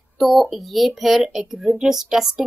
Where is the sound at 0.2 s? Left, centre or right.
Centre.